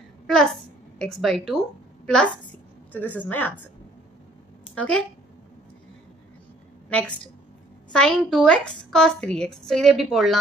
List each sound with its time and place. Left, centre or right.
0.3 s a woman's voice: centre
4.7 s a woman's voice: centre
6.9 s a woman's voice: centre